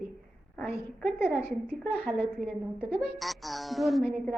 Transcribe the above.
आणि इकडचं राशन तिकडं हालत दिलं नव्हतं ग बाई. 2 महिने तर.